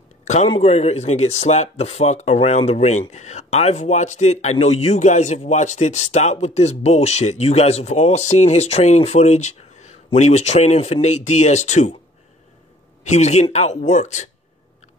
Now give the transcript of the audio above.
Conor McGregor is going to get slapped the fuck around the ring. I've watched it. I know you guys have watched it. Stop with this bullshit. You guys have all seen his training footage when he was training for Nate Diaz too. He was getting outworked.